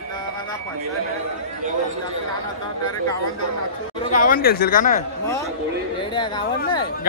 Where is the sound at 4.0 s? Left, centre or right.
Left.